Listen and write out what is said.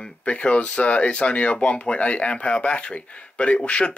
because it's only a 1.8 amp hour battery, but it should